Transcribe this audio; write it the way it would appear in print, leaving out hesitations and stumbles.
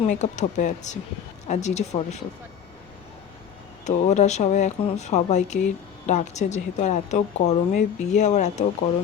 Makeup থপে যাচ্ছে আর জিজু photoshoot. তো ওরা সবাই এখন সবাইকেই ডাকছে, যেহেতু আর এত গরমে বিয়ে, আবার এত গরম।